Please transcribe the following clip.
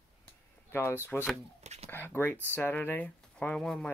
God, this was a great Saturday. Probably one of my